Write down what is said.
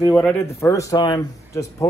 See what I did the first time, just